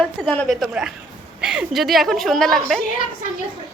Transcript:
জানাবে তোমরা, যদি এখন সন্ধ্যা লাগবে।